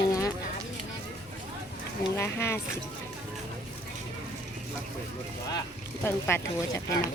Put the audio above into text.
นื้อ ถุงละ50เบิ่งปลาทูจ้ะพี่น้อง